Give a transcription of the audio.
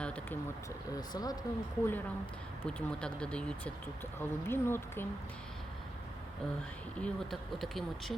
Таким от салатовим кольором, потім отак додаються тут голубі нотки. І отаким от чином.